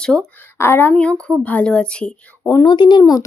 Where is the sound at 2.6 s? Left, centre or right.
Left.